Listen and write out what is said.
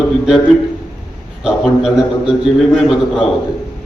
विद्यापीठ स्थापन करण्याबद्दलचे वेगवेगळे मतप्रवाह होते.